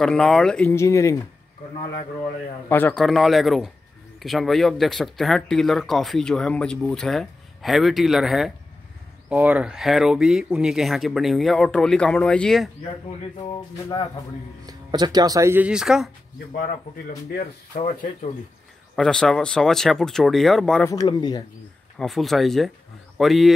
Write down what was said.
Karnal engineering, Karnal agro वाले यहाँ। अच्छा, करनाल एग्रो। किसान भाई आप देख सकते हैं टीलर काफ़ी जो है मजबूत है, हैवी टीलर है और हैरो भी उन्हीं के यहाँ की बनी हुई है। और ट्रॉली कहाँ बनवाई जी है? यह ट्रॉली तो मिला था बनी हुई। अच्छा, क्या साइज है जी इसका? ये 12 फुट लंबी और 6.25 चौड़ी। अच्छा, 6.25 फुट चौड़ी है और 12 फुट लंबी है। हाँ, फुल साइज है। और ये।